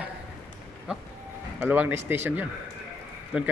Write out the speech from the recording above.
Oh, maluwang na station yun. Doon.